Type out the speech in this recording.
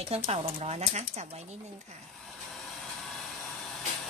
เครื่องเป่าลมร้อนนะคะ จับไว้นิดนึงค่ะ